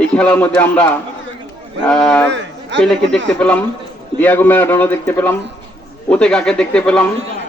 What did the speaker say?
এই খেলার মধ্যে আমরা পেলেকে দেখতে পেলাম, ডিয়াগো ম্যারাডোনা দেখতে পেলাম, ওতেগাকে দেখতে পেলাম।